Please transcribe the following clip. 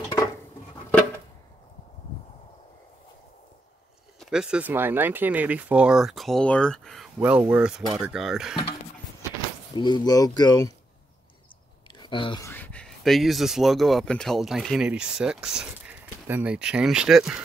This is my 1984 Kohler Wellworth WaterGuard. Blue logo. They used this logo up until 1986. Then they changed it.